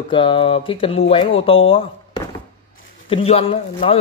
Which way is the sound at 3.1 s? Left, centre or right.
Left.